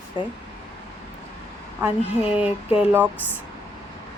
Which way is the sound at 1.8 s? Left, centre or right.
Centre.